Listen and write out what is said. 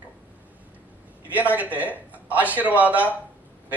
ಇದೇನಾಗುತ್ತೆ, ಆಶೀರ್ವಾದ.